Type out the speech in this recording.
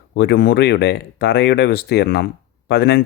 ഒരു മുറിയുടെ തറയുടെ വിസ്തീർണം 15.